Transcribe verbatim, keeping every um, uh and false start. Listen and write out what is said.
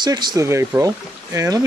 sixth of April, and let me